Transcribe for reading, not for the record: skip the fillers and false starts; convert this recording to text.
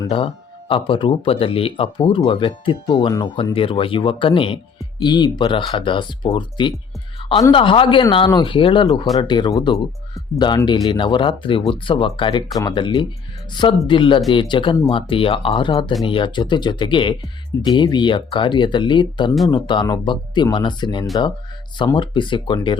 ಅಪರೂಪದಲ್ಲಿ ಅಪೂರ್ವ ವ್ಯಕ್ತಿತ್ವವನ್ನು ಹೊಂದಿರುವ ಯುವಕನೇ ಈ ಬರಹದ ಸ್ಫೂರ್ತಿ. ಅಂದ ಹಾಗೆ ನಾನು ಹೇಳಲು ಹೊರಟಿರುವುದು ದಾಂಡೇಲಿ ನವರಾತ್ರಿ ಉತ್ಸವ ಕಾರ್ಯಕ್ರಮದಲ್ಲಿ ಸದ್ದಿಲ್ಲದೆ ಜಗನ್ಮಾತೆಯ ಆರಾಧನೆಯ ಜೊತೆ ಜೊತೆಗೆ ದೇವಿಯ ಕಾರ್ಯದಲ್ಲಿ ತನ್ನನ್ನು ತಾನು ಭಕ್ತಿ ಮನಸ್ಸಿನಿಂದ ಸಮರ್ಪಿಸಿಕೊಂಡಿರುವ.